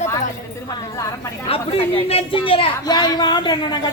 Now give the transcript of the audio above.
திருமணம் அரண்மனை. அப்படி நீ நினைச்சிங்கிற. ஏன் இவன் ஆம்பளை? நான்.